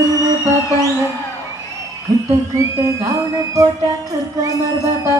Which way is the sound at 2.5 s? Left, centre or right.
Right.